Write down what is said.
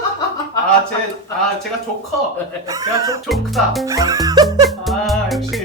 제가 조커. 제가 조크다. 아, 역시.